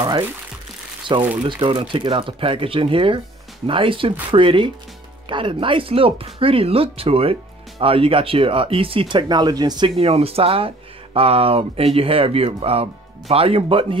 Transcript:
All right, so let's go ahead and take it out the package in here. Nice and pretty. Got a nice little pretty look to it. You got your EC Technology insignia on the side, and you have your volume button.